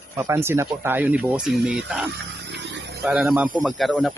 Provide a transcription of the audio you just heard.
Mapansin na po tayo ni Bossing Meta. Para naman po magkaroon na po.